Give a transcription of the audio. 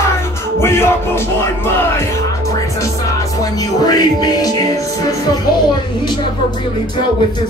We are but one mind. I criticize when you read me in. Since a boy, he never really dealt with his.